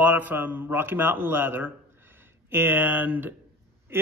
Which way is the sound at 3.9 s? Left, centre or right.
Right.